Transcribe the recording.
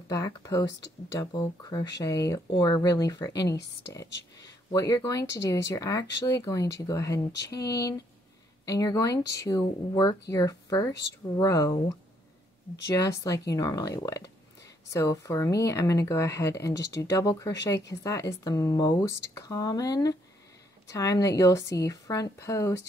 Back post double crochet, or really for any stitch, what you're going to do is you're actually going to go ahead and chain, and you're going to work your first row just like you normally would. So for me, I'm going to go ahead and just do double crochet because that is the most common time that you'll see front post.